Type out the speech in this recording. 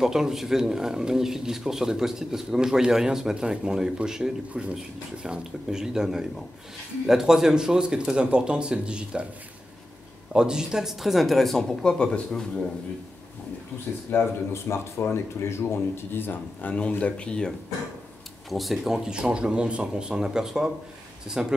Important, je me suis fait un magnifique discours sur des post-it parce que comme je voyais rien ce matin avec mon œil poché, du coup je me suis dit je vais faire un truc, mais je lis d'un œil. Bon. La troisième chose qui est très importante, c'est le digital. Alors digital, c'est très intéressant. Pourquoi? Pas parce que on est tous esclaves de nos smartphones et que tous les jours on utilise un nombre d'applis conséquent qui change le monde sans qu'on s'en aperçoive. C'est simplement